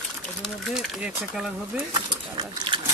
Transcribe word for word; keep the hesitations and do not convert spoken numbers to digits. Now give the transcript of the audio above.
এটার মধ্যে এই একটা কালার হবে। কালার।